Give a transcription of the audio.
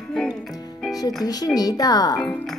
是迪士尼的。